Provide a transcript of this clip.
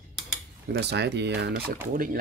Chúng ta xoáy thì nó sẽ cố định.